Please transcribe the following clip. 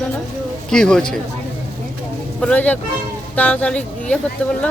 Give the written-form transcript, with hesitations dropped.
কি হয়েছে? বললো যে তাড়াতাড়ি ইয়ে করতে বললো।